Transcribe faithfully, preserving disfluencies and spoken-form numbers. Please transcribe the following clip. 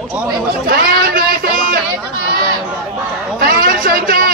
反惡法，反送中。